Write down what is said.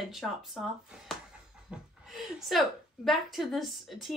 Chops off. So back to this.